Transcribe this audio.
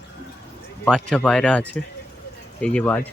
বাচ্চা পায়রা আছে, এই যে বাজ।